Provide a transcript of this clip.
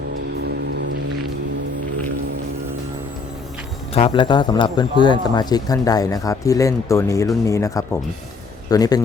ครับแล้วก็สำหรับเพื่อนๆสมาชิกท่านใดนะครับ ที่เล่นตัวนี้รุ่นนี้นะครับผม ตัวนี้เป็น